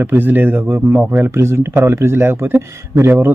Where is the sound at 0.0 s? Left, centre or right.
Right.